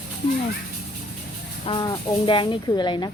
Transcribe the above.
นี่ไง องค์แดงนี่คืออะไรนะ